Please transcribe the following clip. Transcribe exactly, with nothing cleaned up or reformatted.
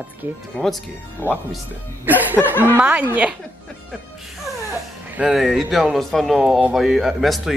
Diplomatski? Ovako mislite? Manje. Ne, ne, idealno, stvarno, ovaj, mesto.